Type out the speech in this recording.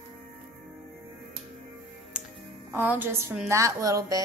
All just from that little bit.